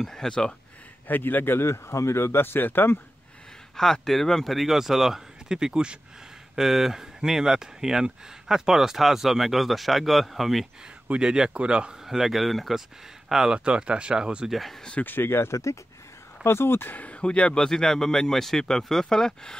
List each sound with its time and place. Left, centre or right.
0.0 s speech: centre
1.0 s speech: left
3.7 s speech: centre
11.1 s speech: centre
14.5 s speech: centre
15.0 s speech: left
16.4 s speech: left
16.9 s speech: centre